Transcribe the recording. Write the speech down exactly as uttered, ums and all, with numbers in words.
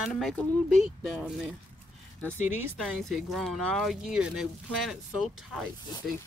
To make a little beat down there. Now see, these things had grown all year and they were planted so tight that they